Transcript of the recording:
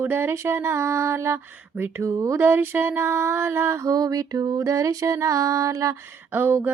दर्शनाला, विठू दर्शनाला हो विठू दर्शनाला. अवघ.